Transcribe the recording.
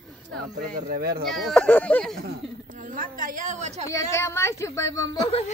No, de reversa. Ya el más callado, guachapear. Y ya queda más chupa el bombón.